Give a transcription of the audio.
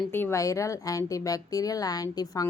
Anti viral, anti bacterial, anti.